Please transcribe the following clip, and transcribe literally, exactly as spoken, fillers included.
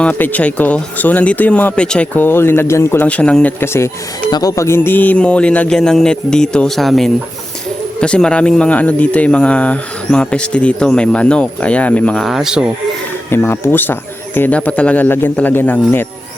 Mga pechay ko. So nandito yung mga pechay ko, linagyan ko lang siya ng net kasi nako, pag hindi mo linagyan ng net dito sa amin, kasi maraming mga ano dito, yung mga mga peste dito, may manok, ayan, may mga aso, may mga pusa. Kaya dapat talaga lagyan talaga ng net.